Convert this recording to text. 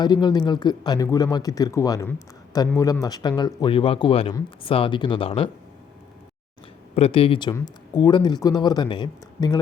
കാര്യങ്ങൾ നിങ്ങൾക്ക് അനുകൂലമാക്കി തീർക്കുവാനും തന്മൂലം നഷ്ടങ്ങൾ ഒഴിവാക്കുവാനും സാധിക്കുന്നതാണ്. പ്രത്യേകിച്ചും കൂടെ നിൽക്കുന്നവർ തന്നെ നിങ്ങളെ.